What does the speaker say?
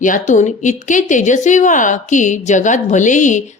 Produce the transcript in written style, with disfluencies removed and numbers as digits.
यातून इतके तेजस्वी व्हा की जगात भलेही